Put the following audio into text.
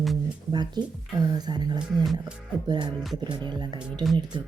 ബാക്കി സാധനങ്ങളൊക്കെ ഞാൻ ഇപ്പോൾ രാവിലത്തെ പരിപാടികളെല്ലാം കഴിഞ്ഞിട്ടൊന്ന് എടുത്ത്.